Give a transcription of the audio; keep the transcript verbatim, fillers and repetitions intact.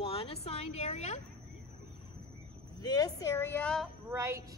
One assigned area. This area right